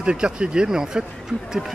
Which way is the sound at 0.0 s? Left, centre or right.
Centre.